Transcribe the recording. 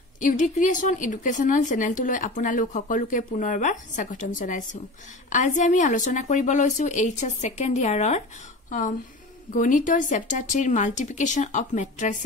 UD creation educational চেনেলটোলৈ আপোনালোক সকলোকে পুনৰবাৰ স্বাগতম জনাইছো। আজি আমি আলোচনা কৰিব লৈছো HS second ইয়াৰৰ গণিতৰ চেপ্টাৰ 3ৰ মাল্টিপ্লিকেশ্যন অফ মেট্ৰাইচেছ।